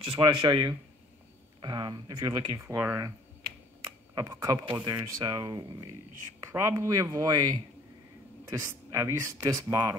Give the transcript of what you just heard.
Just want to show you if you're looking for a cup holder, so you should probably avoid this, at least this model.